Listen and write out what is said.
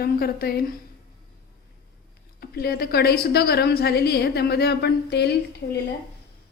गरम करता येईल. आपली आता कढईसुद्धा गरम झालेली आहे, त्यामध्ये आपण तेल ठेवलेलं आहे.